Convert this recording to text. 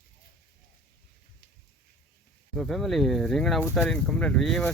તો ફેમિલી, રીંગણા ઉતારીને કમ્પ્લીટ એવા.